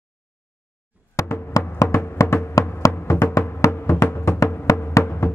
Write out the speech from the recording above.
(no speech)